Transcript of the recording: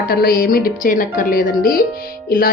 వాటర్లో ఏమీ డిప్ చేయనక్కర్లేదండి. ఇలా.